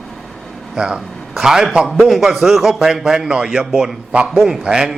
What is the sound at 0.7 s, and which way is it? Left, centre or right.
Speech, centre.